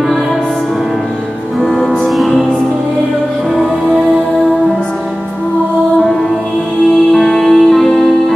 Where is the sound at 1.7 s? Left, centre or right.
Centre.